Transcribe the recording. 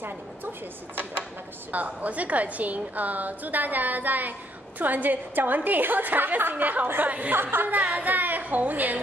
下你们中学时期的那个时光。我是可晴，祝大家在突然间讲完电影后讲一个新年好快，祝大家在猴年。